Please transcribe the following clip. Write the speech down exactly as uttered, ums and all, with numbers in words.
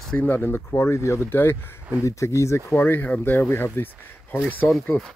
Seen that in the quarry the other day, in the Teguise quarry, and there we have these horizontal.